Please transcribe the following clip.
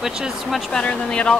Which is much better than the adult.